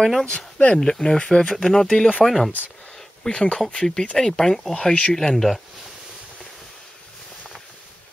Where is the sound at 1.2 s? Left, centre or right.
Left.